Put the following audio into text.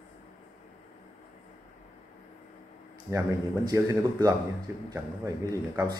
Nhà mình thì vẫn chiếu trên cái bức tường nhé, chứ cũng chẳng có phải cái gì là cao.